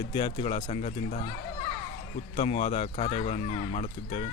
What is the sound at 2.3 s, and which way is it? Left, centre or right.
Speech, left.